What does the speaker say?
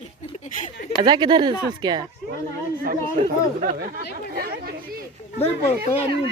जा की धर संस्क्या. लय पळतोय आणि.